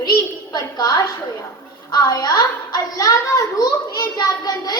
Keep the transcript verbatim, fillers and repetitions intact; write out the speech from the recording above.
प्रकाश होया। आया अल्लाह दा रूप ए जग अंदर।